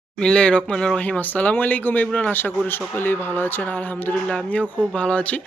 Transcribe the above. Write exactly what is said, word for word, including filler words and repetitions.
বিসমিল্লাহির রহমানির রহিম। আসসালামু আলাইকুম এভরিওয়ান, আশা করি সকলেই ভালো আছেন। আলহামদুলিল্লাহ আমিও খুব ভালো আছি।